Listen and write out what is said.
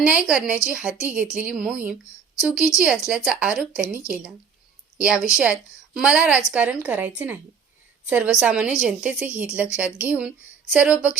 अन्याय करण्याची हाती घेतलेली मोहीम चुकीची असल्याचा आरोप त्यांनी केला. या विषयात मला राजकारण करायचे नाही. सर्वसामान्य जनतेचे हित लक्षात घेऊन सर्वपक्षीय.